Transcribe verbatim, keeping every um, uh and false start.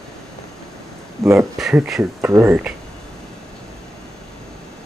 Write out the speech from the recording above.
They're pretty great.